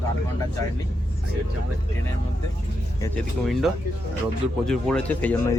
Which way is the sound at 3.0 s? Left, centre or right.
Centre.